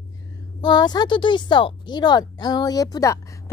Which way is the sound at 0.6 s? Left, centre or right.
Left.